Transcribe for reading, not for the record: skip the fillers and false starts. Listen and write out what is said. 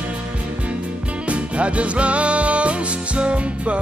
I just lost somebody.